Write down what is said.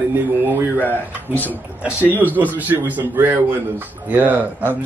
Nigga, when we ride, we some that shit. You was doing some shit with some breadwinners. Yeah, I'm.